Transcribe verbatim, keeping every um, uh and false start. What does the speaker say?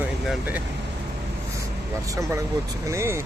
ఏంటంటే వర్షం పడకపోవచ్చు కానీ.